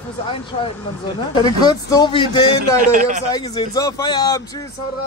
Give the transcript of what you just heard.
Fürs Einschalten und so, ne? Ich hatte kurz doofe Ideen, Alter. Ich hab's eingesehen. So, Feierabend. Tschüss, haut rein.